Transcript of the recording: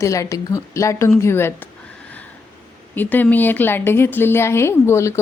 ते लाटून घेऊयात. इथे मी एक लाटी घेतलेली आहे गोल.